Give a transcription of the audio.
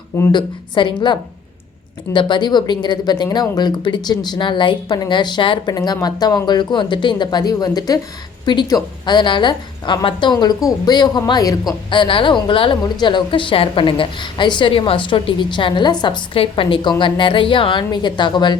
உண்டு. சரிங்களா? இந்த பதிவு அப்படிங்கிறது பார்த்திங்கன்னா உங்களுக்கு பிடிச்சிருந்துச்சுன்னா லைக் பண்ணுங்கள், ஷேர் பண்ணுங்கள். மற்றவங்களுக்கும் வந்துட்டு இந்த பதிவு வந்துட்டு பிடிக்கும். அதனால் மற்றவங்களுக்கும் உபயோகமாக இருக்கும். அதனால் உங்களால் முடிஞ்ச அளவுக்கு ஷேர் பண்ணுங்கள். ஐஸ்வர்யம் அஸ்ட்ரோ டிவி சேனலை சப்ஸ்கிரைப் பண்ணிக்கோங்க. நிறைய ஆன்மீக தகவல்.